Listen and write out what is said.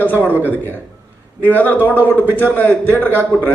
ಕೆಲಸ ಮಾಡ್ಬೇಕು ಅದಕ್ಕೆ. ನೀವು ಯಾವ್ದಾರು ತೊಗೊಂಡೋಗ್ಬಿಟ್ಟು ಪಿಕ್ಚರ್ನ ಥಿಯೇಟ್ರಿಗೆ ಹಾಕ್ಬಿಟ್ರೆ.